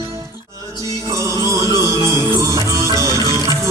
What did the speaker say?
আজি কমল মুকুট।